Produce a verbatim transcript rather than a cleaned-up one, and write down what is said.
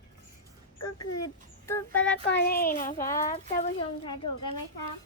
ก็คือต้นมะละกอนั่นเองนะครับท่านผู้ชมทายถูกกันไหมครับ